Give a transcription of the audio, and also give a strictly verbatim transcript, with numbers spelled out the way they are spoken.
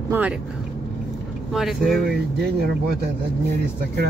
Марик. Марик. Целый день работают одни аристократы.